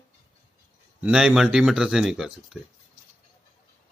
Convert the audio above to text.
नहीं, मल्टीमीटर से नहीं कर सकते।